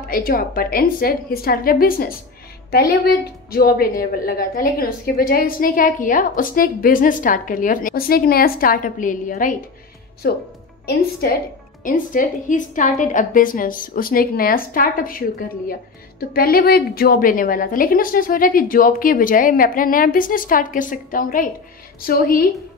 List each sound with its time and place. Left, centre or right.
0.1 s a woman's voice: left